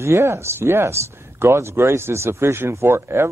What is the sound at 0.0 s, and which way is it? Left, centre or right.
Speech, right.